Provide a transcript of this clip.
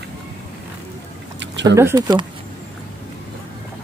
Pedas itu.